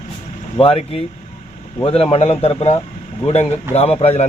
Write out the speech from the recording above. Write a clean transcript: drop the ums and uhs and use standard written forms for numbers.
వారికి ఓదెల మండలం తరపున గూడెం గ్రామ ప్రజల.